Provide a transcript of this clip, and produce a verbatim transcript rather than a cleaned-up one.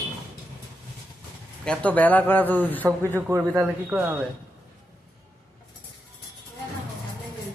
এত বেলা করা তো সব কিছু করবি, তাহলে কি করে হবে?